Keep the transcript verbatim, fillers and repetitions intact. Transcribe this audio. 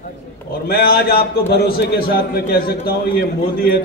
और मैं आज आपको भरोसे के साथ में कह सकता हूं, ये मोदी है।